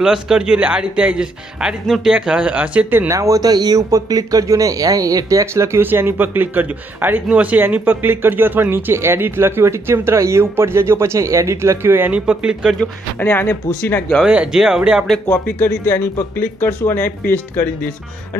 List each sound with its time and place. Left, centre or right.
0.0 s speech: centre
3.1 s speech: right
5.5 s speech: right
12.1 s speech: centre
13.2 s speech: left
14.2 s speech: centre
15.3 s speech: left